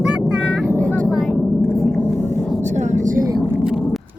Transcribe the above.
ചാർജില്ല.